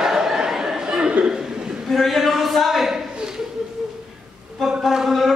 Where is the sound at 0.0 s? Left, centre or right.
Centre.